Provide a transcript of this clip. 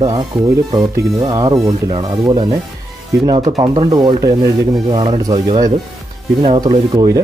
ആ കോയിൽ പ്രവർത്തിക്കുന്നത് 6 വോൾട്ടിലാണ്. അതുപോലെ തന്നെ ഇതിനകത്ത് 12 വോൾട്ട് എന്ന് എഴുതിയേക്ക് നിങ്ങൾക്ക് കാണാനായിട്ട് സാധിക്കും. അതായത് ഇതിനകത്തുള്ളൊരു കോയിൽ.